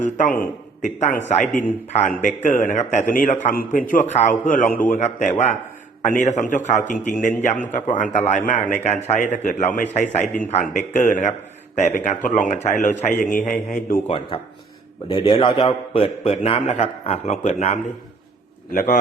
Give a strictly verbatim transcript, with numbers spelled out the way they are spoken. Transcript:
คือต้องติดตั้งสายดินผ่านเบรกเกอร์นะครับ แต่ตัวนี้เราทำเพื่อชั่วคราวเพื่อลองดูนะครับ แต่ว่าอันนี้เราทำชั่วคราวจริงๆเน้นย้ำนะครับว่าอันตรายมากในการใช้ถ้าเกิดเราไม่ใช้สายดินผ่านเบรกเกอร์นะครับ แต่เป็นการทดลองกันใช้เราใช้อย่างนี้ให้ให้ดูก่อนครับ เดี๋ยวเดี๋ยวเราจะเปิดเปิดน้ำแล้วครับอ่ะลองเปิดน้ำดิ แล้วก็